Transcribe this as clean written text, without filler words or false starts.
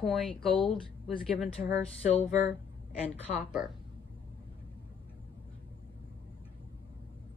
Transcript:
Gold was given to her, silver, and copper.